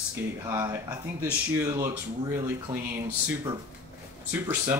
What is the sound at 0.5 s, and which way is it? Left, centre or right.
Speech, centre.